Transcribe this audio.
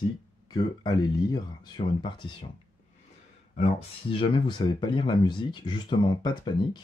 Que à les lire sur une partition. Alors, si jamais vous savez pas lire la musique, justement, pas de panique.